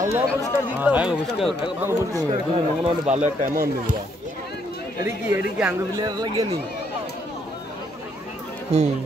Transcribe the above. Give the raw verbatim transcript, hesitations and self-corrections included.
হ্যাঁ, পরিষ্কার দুজন মনে হয় ভালো একটা অ্যামাউন্ট দেবো। এডি কি এডি কি আঙ্গুল প্লেয়ার লাগিয়ে নি? হুম।